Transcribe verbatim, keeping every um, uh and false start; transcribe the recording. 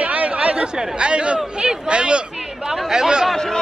I appreciate it. I ain't gonna, hey, look. Hey, look.